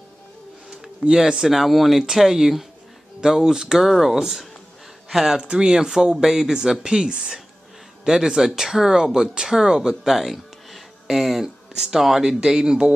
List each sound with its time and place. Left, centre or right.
0.7 s speech: centre
5.4 s speech: right